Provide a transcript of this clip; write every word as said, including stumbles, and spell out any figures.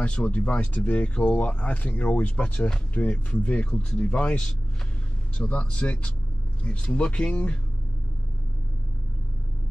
Or device to vehicle. I think you're always better doing it from vehicle to device. So that's it. It's looking.